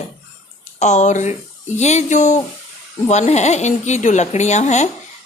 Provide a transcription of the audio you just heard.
और ये जो वन है, इनकी जो लकड़ियां हैं।